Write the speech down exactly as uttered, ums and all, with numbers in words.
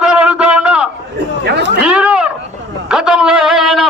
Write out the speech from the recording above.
అడుగుతా ఉన్నా, మీరు గతంలో ఏమైనా.